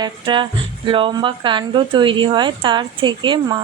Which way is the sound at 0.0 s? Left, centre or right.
Right.